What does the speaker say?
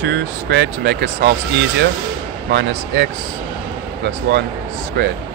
2 squared to make ourselves easier, minus x plus 1 squared.